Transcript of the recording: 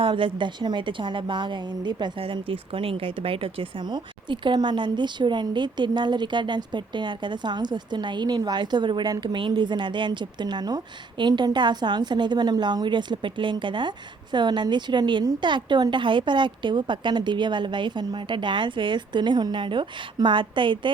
దర్శనం అయితే చాలా బాగా అయింది. ప్రసాదం తీసుకొని ఇంకైతే బయట వచ్చేసాము. ఇక్కడ మా నందీష్ చూడండి, తిరునాళ్ళ రికార్డ్ డాన్స్ పెట్టినారు కదా, సాంగ్స్ వస్తున్నాయి. నేను వాయిస్ ఓవర్ ఇవ్వడానికి మెయిన్ రీజన్ అదే అని చెప్తున్నాను. ఏంటంటే ఆ సాంగ్స్ అనేది మనం లాంగ్ వీడియోస్లో పెట్టలేం కదా. సో నందీష్ చూడండి ఎంత యాక్టివ్ అంటే హైపర్ యాక్టివ్. పక్కన దివ్య వాళ్ళ వైఫ్ అనమాట, డ్యాన్స్ వేస్తూనే ఉన్నాడు. మా అత్త అయితే.